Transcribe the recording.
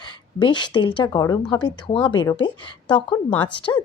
বেশ তেলটা গরম হবে, ধোঁয়া বেরোবে, তখন মাছটা।